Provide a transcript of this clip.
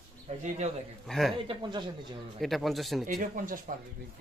এই যে এটাও দেখেন। হ্যাঁ। এটা 50-এর নিচে হবে ভাই। এটা 50-এর নিচে। এটা 50 পার।